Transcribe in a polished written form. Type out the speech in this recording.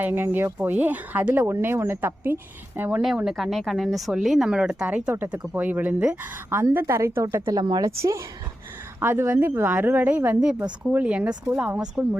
எங்கெங்கேயோ போய் அதில் ஒன்றே ஒன்று தப்பி ஒன்றே ஒன்று கண்ணே கண்ணுன்னு சொல்லி நம்மளோட தரைத்தோட்டத்துக்கு போய் விழுந்து அந்த தரைத்தோட்டத்தில் முளைச்சி அது வந்து இப்போ அறுவடை வந்து இப்போ ஸ்கூல், எங்கள் ஸ்கூல் அவங்க ஸ்கூல்.